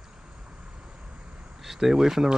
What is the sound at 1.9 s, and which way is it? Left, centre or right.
Speech, centre.